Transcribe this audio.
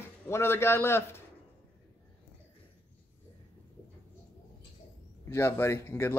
One other guy left. Good job, buddy, and good luck.